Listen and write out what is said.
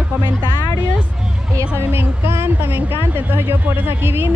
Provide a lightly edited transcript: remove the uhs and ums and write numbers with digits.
Comentarios, y eso a mí me encanta, me encanta. Entonces yo por eso aquí vine.